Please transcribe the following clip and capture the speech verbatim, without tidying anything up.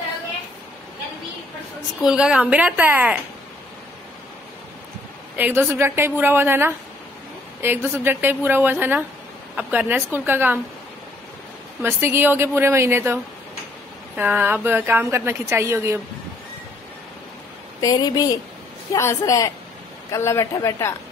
School का काम भी रहता है। एक दो सब्जेक्ट ही पूरा हुआ था ना, एक दो सब्जेक्ट ही पूरा हुआ था ना, अब करना है स्कूल का काम। मस्ती की होगी पूरे महीने तो। हाँ, अब काम करना खिंचाई होगी अब तेरी भी। क्या हंस रहा है कल्ला बैठा बैठा।